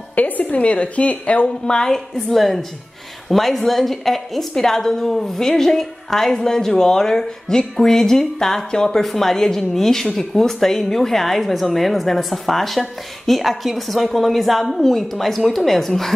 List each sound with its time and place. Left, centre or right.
0.1 s a woman's voice: left; by 2.2 s centre
2.3 s a woman's voice: centre